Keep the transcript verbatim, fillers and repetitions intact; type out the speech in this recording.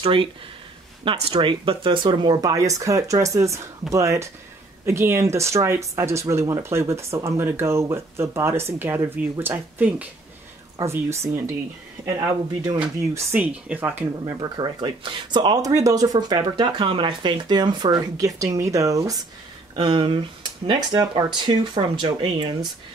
Straight, not straight, but the sort of more bias cut dresses. But again, the stripes I just really want to play with, so I'm going to go with the bodice and gathered view, which I think are view C and D. And I will be doing view C if I can remember correctly. So all three of those are from fabric dot com, and I thank them for gifting me those. Um, next up are two from Joann's.